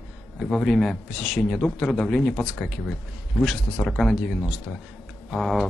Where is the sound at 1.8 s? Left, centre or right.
Centre.